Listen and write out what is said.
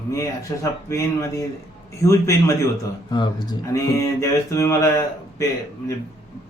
मी अक्षरशः पेनमध्ये, ह्यूज पेनमध्ये होतो. म्हणजे आणि ज्यावेळेस तुम्ही मला म्हणजे.